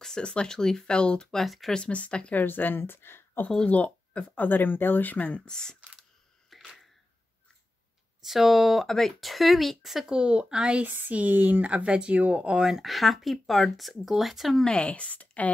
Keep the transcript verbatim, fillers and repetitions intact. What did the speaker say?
That's literally filled with Christmas stickers and a whole lot of other embellishments. So about two weeks ago, I seen a video on Happy Bird's Glitternest.